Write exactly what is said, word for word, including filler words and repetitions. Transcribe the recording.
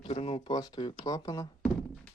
Тернув пастою клапана.